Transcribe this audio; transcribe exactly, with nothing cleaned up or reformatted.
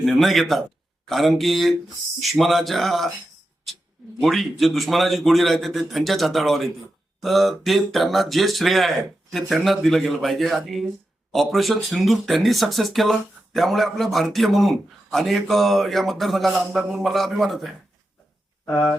निर्णय घेतात, कारण की दुश्मनाच्या गोळी, जे दुश्मनाची गोळी राहते ते त्यांच्याच हाताळावर येते, तर ते त्यांना जे श्रेय आहे ते त्यांनाच दिलं गेलं पाहिजे. आणि ऑपरेशन सिंदूर त्यांनी सक्सेस केलं, त्यामुळे आपल्या भारतीय म्हणून आणि एक अ, या मतदारसंघाचा आमदार म्हणून मला अभिमानच आहे. अ,